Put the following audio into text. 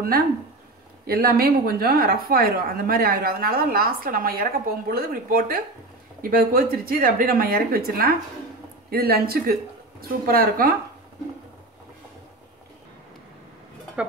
எல்லாமே கொஞ்சம் ரஃப் ஆயிரும், அந்த மாதிரி ஆயிரும். அதனால தான் லாஸ்ட்டில் நம்ம இறக்க போகும்பொழுது இப்படி போட்டு இப்போ அது கொதிச்சிருச்சு. இதை அப்படியே நம்ம இறக்கி வச்சிடலாம். இது லஞ்சுக்கு சூப்பராக இருக்கும். இப்போ